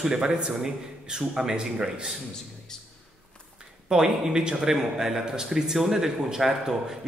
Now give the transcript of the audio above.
Sulle variazioni su Amazing Grace. Amazing Grace. Poi invece avremo la trascrizione del concerto.